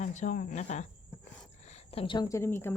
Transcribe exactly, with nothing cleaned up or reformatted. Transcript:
ทางช่องนะคะ ทางช่องจะได้มีกำ